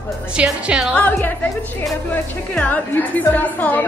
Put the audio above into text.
She has a channel. Oh yes, I have a channel if you want to check it out. youtube.com.